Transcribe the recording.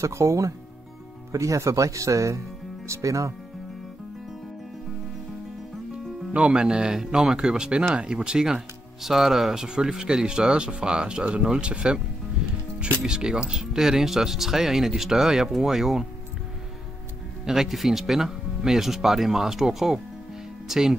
Så krogene på de her fabriksspindere. Når man køber spindere i butikkerne, så er der selvfølgelig forskellige størrelser fra størrelse 0 til 5. Typisk, ikke også? Det her det er en størrelse 3 og en af de større, jeg bruger i åen. En rigtig fin spinner, men jeg synes bare, det er en meget stor krog til en.